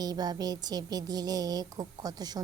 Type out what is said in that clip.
এইভাবে চেপে দিলে খুব কত।